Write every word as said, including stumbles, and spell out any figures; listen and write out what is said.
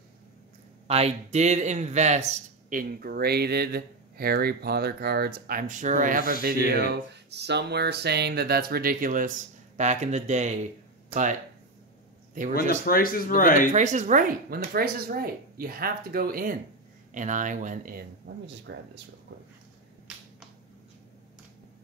I did invest in graded Harry Potter cards. I'm sure I Oh, have a video shit. somewhere saying that that's ridiculous back in the day, but they were just... When the price is right. When the price is right. When the price is right, you have to go in. And I went in. Let me just grab this real quick.